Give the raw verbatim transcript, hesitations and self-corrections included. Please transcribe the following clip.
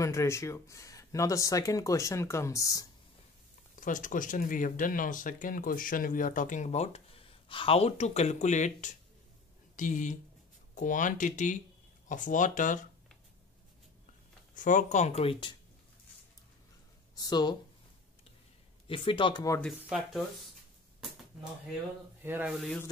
Ratio. Now the second question comes. First question we have done. Now second question we are talking about how to calculate the quantity of water for concrete. So if we talk about the factors, now here, here I will use